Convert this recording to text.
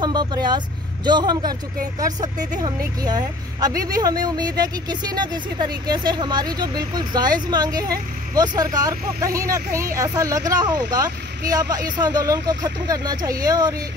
संभव प्रयास जो हम कर चुके हैं, कर सकते थे, हमने किया है। अभी भी हमें उम्मीद है कि किसी न किसी तरीके से हमारी जो बिल्कुल जायज़ मांगे हैं वो सरकार को कहीं ना कहीं ऐसा लग रहा होगा कि अब इस आंदोलन को ख़त्म करना चाहिए और।